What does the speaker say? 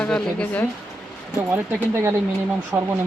টাকা লেগে যায়। এটা ওয়ালেটটা কিনতে গেলে মিনিমাম সর্বনিম্ন।